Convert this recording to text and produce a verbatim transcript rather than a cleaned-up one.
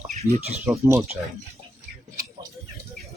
Mieczysław Moczar.